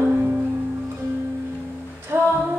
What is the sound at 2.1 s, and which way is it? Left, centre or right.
Music, right.